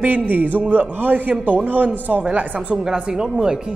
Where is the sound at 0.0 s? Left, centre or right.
Right.